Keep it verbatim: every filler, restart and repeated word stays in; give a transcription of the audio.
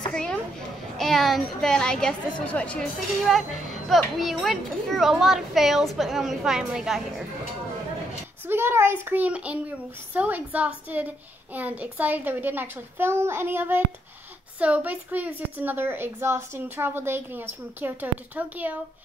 Cream, and then I guess this was what she was thinking about. But we went through a lot of fails, but then we finally got here. So we got our ice cream, and we were so exhausted and excited that we didn't actually film any of it. So basically it was just another exhausting travel day getting us from Kyoto to Tokyo.